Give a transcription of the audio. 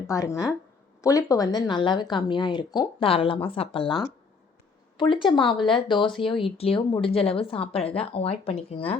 பாருங்கள், புளிப்பு வந்து நல்லாவே கம்மியாக இருக்கும். தாராளமாக சாப்பிட்லாம். புளிச்ச மாவில் தோசையோ இட்லியோ முடிஞ்சளவு சாப்பிட்றத அவாய்ட் பண்ணிக்கோங்க.